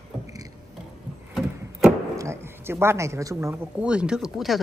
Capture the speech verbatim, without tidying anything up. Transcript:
Đấy, chiếc bát này thì nói chung nó có cũ, hình thức là cũ theo.